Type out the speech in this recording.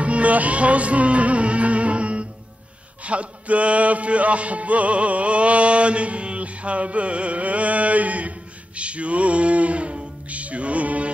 حزن، حتى في أحضان الحبايب شوك شوك.